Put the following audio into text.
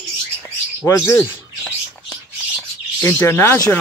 What's this? International.